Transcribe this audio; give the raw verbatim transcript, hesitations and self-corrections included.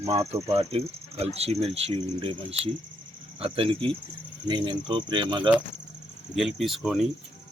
మాతో పాటు కలిసిమెలిసి ఉండే మనిషి. అతనికి మేము ఎంతో ప్రేమగా గెలిపించుకొని.